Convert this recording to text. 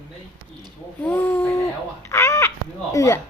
ได้กี่ชั่วโคตรไปแล้วอ่ะนึกออก เอือ ปะ